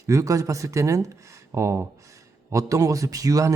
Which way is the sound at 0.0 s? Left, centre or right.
Right.